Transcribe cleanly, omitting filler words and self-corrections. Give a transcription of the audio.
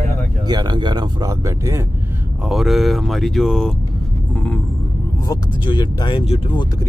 11 11 अफराद बैठे हैं और हमारी जो वक्त जो ये टाइम जो वो तकरीबन।